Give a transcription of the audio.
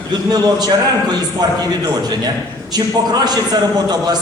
Людмилу Овчаренко із партії «Відродження», чи покращиться робота обласної?